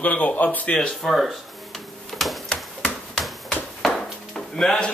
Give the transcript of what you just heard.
We're gonna go upstairs first. Imagine.